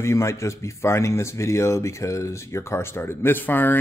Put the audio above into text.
You might just be finding this video because your car started misfiring.